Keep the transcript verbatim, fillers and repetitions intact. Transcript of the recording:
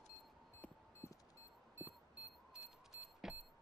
(no speech)